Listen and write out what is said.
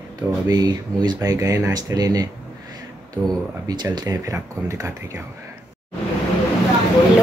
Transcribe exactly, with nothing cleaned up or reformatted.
तो अभी मुइज़ भाई गए नाश्ता लेने, तो अभी चलते हैं, फिर आपको हम दिखाते हैं क्या हो रहा है।